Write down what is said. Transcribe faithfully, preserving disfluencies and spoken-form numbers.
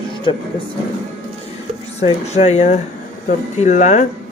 Szczypty soli. Już sobie grzeję tortillę.